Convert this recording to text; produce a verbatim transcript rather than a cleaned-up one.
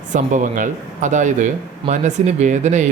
സംഭവങ്ങൾ, അതായത് മനസ്സിന് വേദന.